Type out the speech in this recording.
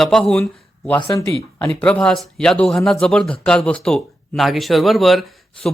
पाहून वासंती आणि प्रभास या दोघांना जबर धक्काच बसतो. नागेश्वर बरोबर.